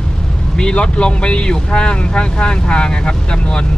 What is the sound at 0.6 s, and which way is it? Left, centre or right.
Speech, left.